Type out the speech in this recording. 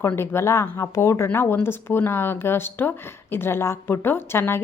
ಕೊಂಡಿದ್ವಲ್ಲ, ಆ ಪೌಡ್ರನ್ನ ಒಂದು ಸ್ಪೂನ್ ಆಗೋಷ್ಟು ಇದರಲ್ಲಿ ಹಾಕ್ಬಿಟ್ಟು ಚೆನ್ನಾಗಿ.